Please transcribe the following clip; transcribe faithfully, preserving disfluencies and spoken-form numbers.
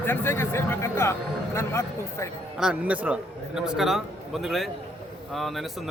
ಜನಸಂಖ್ಯೆ ಸೇರ್ಬೇಕಂತ ನಾನು ಮಾತು ಮುಗಿಸ್ತಾ ಇದ್ದೀನಿ. ಅಣ್ಣ, ನಿಮ್ಮ ಹೆಸರು? ನಮಸ್ಕಾರ ಬಂಧುಗಳೇ, ಆ, ನನ್ನ ಹೆಸರು.